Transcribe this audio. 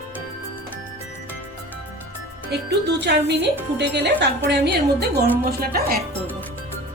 একটু 2-4 মিনিট ফুটে গেলে তারপরে আমি এর মধ্যে গরম মশলাটা অ্যাড করব।